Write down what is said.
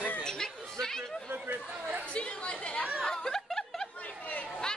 It make you shake. Look, Chris. She didn't like the alcohol.